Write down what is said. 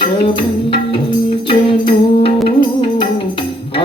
క్షమించెను.